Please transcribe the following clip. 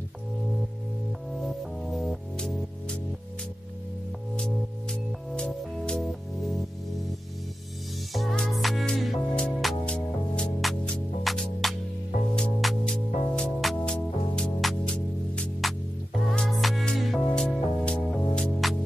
(no speech)